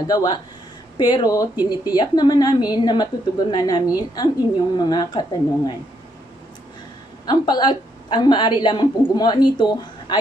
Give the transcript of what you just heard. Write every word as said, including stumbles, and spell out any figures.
Ginagawa, pero tinitiyak naman namin na matutugunan namin ang inyong mga katanungan. Ang pag ang maaari lamang pong gumawa nito ay